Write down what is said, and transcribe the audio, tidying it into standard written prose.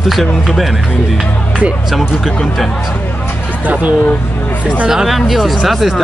Sia venuto bene, quindi siamo più che contenti. È stato grandioso. Sensato.